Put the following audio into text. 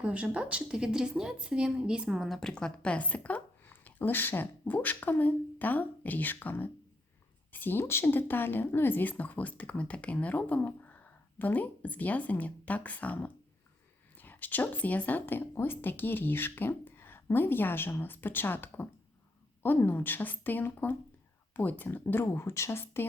Ви вже бачите, відрізняється він, візьмемо, наприклад, песика лише вушками та ріжками. Всі інші деталі, ну і, звісно, хвостик ми такий не робимо, вони зв'язані так само. Щоб зв'язати ось такі ріжки, ми в'яжемо спочатку одну частинку, потім другу частинку.